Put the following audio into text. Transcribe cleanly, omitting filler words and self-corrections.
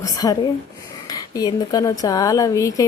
ఒకసారి. ఎందుకనో చాలా వీక్.